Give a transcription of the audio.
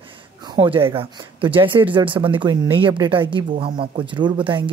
हो जाएगा। तो जैसे रिजल्ट संबंधी कोई नई अपडेट आएगी वो हम आपको ज़रूर बताएंगे।